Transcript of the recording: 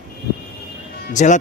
জেলা।